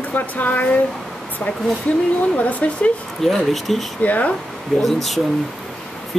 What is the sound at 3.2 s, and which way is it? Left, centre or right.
Speech, centre.